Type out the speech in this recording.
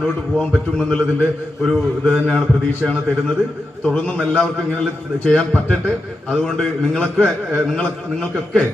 മുന്നോട്ട് പോകാൻ പറ്റുമെന്നുള്ളതിന്റെ ഒരു ഇത് തന്നെയാണ്, പ്രതീക്ഷയാണ് തരുന്നത്. തുടർന്നും എല്ലാവർക്കും ഇങ്ങനെ ചെയ്യാൻ പറ്റട്ടെ. അതുകൊണ്ട് നിങ്ങൾക്കൊക്കെ.